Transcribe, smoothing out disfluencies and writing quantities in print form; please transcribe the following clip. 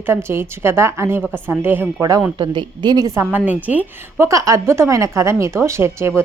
చేయొచ్చు కదా అనే ఒక సందేహం కూడా ఉంటుంది. దీనికి సంబంధించి ఒక అద్భుతమైన కథ మీతో షేర్ చేయబోతున్నాను.